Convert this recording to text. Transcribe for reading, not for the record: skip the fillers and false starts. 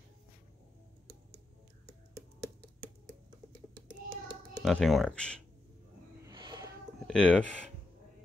Nothing works. If